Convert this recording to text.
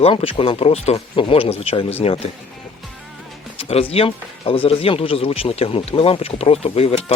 Лампочку нам просто, ну, можна, звичайно, зняти роз'єм, але за роз'єм дуже зручно тягнути. Ми лампочку просто вивертаємо.